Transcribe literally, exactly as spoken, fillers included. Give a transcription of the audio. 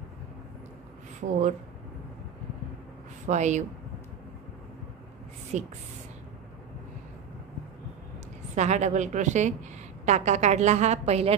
Four, five, six, सहा double crochet. टाका काढला हा पहिल्या.